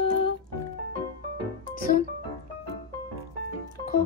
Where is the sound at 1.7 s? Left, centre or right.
Left.